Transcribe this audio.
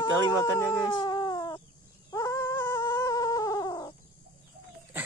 Kali makannya guys.